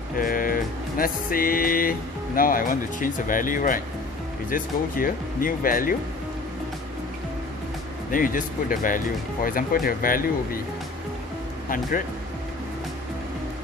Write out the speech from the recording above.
Let's say now I want to change the value, right? You just go here, new value. Then you just put the value. For example, the value will be 100.